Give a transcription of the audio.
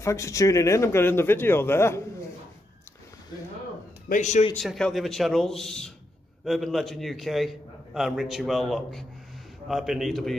Thanks for tuning in. I'm going to end the video there. Make sure you check out the other channels, Urban Legend UK and Richie Welllock. I've been EW